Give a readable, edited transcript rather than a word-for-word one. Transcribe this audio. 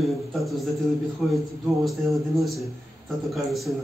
Тато з дитиною підходить, довго стояли, дивилися, тато каже сину.